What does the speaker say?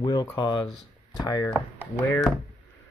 Will cause tire wear.